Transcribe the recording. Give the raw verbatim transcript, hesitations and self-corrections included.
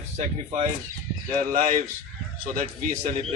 Sacrificed their lives so that we celebrate.